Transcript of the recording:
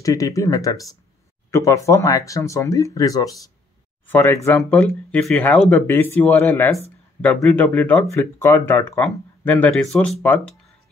HTTP methods to perform actions on the resource. For example, if you have the base URL as www.flipkart.com, then the resource path